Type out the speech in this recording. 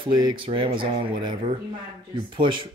Netflix or Amazon, whatever. You push.